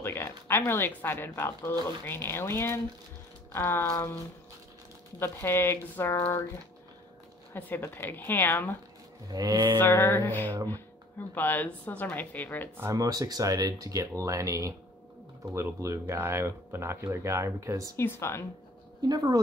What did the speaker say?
To get. I'm really excited about the little green alien, the pig, Zurg. I say the pig, Ham, Zurg, or Buzz. Those are my favorites. I'm most excited to get Lenny, the little blue guy, binocular guy, because he's fun. You never really